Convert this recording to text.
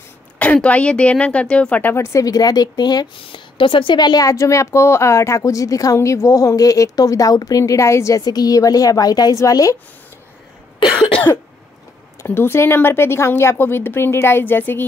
तो आइए देर ना करते हुए फटाफट से विग्रह देखते हैं। तो सबसे पहले आज जो मैं आपको ठाकुर जी दिखाऊंगी वो होंगे एक तो without printed eyes, जैसे कि ये वाले है वाइट आइज़ वाले। दूसरे नंबर पे दिखाऊंगी आपको with printed eyes, जैसे कि।